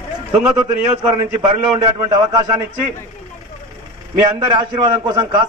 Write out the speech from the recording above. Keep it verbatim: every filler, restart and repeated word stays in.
తుంగతుర్తి నియోజకవర్గం నుంచి బరిలో ఉండేటువంటి అవకాశాన్ని ఇచ్చి మీ అందరి ఆశీర్వాదం కోసం కాస్త.